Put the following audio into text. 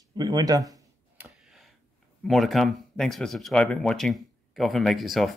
Winter. More to come. Thanks for subscribing, watching. Go off and make yourself.